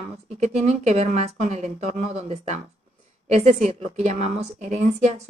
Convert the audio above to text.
Y que tienen que ver más con el entorno donde estamos, es decir, lo que llamamos herencia.